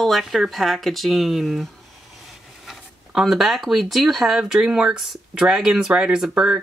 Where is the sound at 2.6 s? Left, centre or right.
Centre.